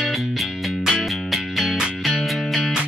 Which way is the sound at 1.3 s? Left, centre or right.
Centre.